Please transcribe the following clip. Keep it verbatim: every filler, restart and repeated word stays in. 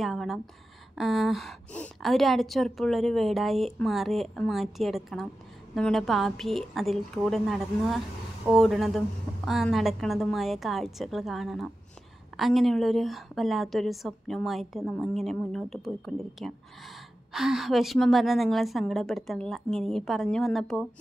ആവണം. ഒരു അടച്ചുറപ്പുള്ളൊരു വീടായി മാറി മാറ്റിയെടുക്കണം. നമ്മുടെ പാപ്പി അതിൽ കൂടെ നടന്ന് ഓടണതും നടക്കണതുമായ കാഴ്ചകൾ കാണണം. അങ്ങനെയുള്ളൊരു വല്ലാത്തൊരു സ്വപ്നവുമായിട്ട് നമ്മളിങ്ങനെ മുന്നോട്ട് പോയിക്കൊണ്ടിരിക്കുകയാണ്. വിഷമം പറഞ്ഞാൽ നിങ്ങളെ സങ്കടപ്പെടുത്തണില്ല. ഇങ്ങനെ ഈ പറഞ്ഞു വന്നപ്പോൾ.